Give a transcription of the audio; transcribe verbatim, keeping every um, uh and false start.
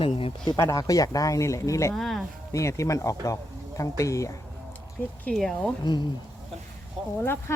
หนึ่งที่ป้าดาเขาอยากได้นี่แหละนี่แหละ อ่า นี่ไงที่มันออกดอกทั้งปีอ่ะ พริกเขียว อืม โหระพา